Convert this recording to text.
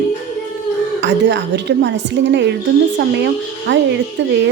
അത് അവരുടെ മനസ്സിലിങ്ങനെ എഴുതുന്ന സമയം ആ എഴുത്ത്.